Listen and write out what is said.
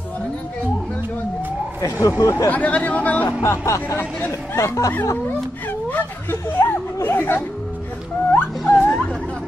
Suaranya kayak ngomel coba. Ada kan yang ngomel? Itu kan.